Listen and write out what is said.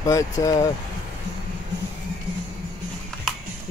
But